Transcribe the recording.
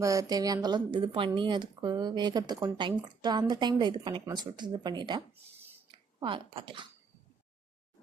தேவையானதெல்லாம் இது பண்ணி அதுக்கு வேகிறதுக்கு கொஞ்சம் டைம் கொடுத்து அந்த டைமில் இது பண்ணிக்கணும்னு சொல்லிட்டு இது பண்ணிட்டேன். வாங்க பார்க்கலாம்.